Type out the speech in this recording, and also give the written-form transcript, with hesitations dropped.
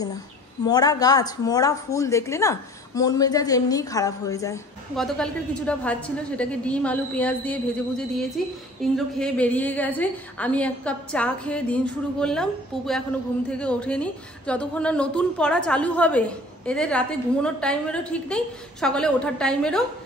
না, মরা গাছ মরা ফুল দেখলে না মন মেজাজ এমনিই খারাপ হয়ে যায়। গতকালকের কিছুটা ভাত ছিল, সেটাকে ডিম আলু পেঁয়াজ দিয়ে ভেজে ভুজে দিয়েছি। ইন্দ্র খেয়ে বেরিয়ে গেছে। আমি এক কাপ চা খেয়ে দিন শুরু করলাম। পুপু এখনও ঘুম থেকে ওঠেনি। যতক্ষণ না নতুন পড়া চালু হবে এদের রাতে ঘুমানোর টাইমেরও ঠিক নেই, সকালে ওঠার টাইমেরও।